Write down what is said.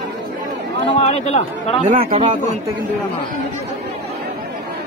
ᱱᱚᱣᱟ ᱟᱲᱮ ᱫᱮᱞᱟ᱾ ᱫᱮᱞᱟ, ᱠᱟᱵᱟ ᱫᱚ ᱚᱱᱛᱮ ᱠᱤᱱ ᱫᱟᱹᱲᱟ ᱱᱟᱦᱟᱜ᱾